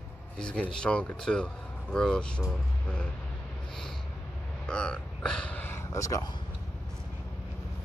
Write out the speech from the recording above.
He's getting stronger too. Real strong, man. All right, let's go.